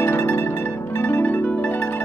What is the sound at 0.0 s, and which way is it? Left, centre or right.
Music, left.